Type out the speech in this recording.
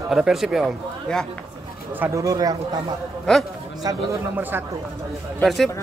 Ada Persib ya Om? Ya, Sadulur yang utama. Hah? Sadulur nomor 1. Persib?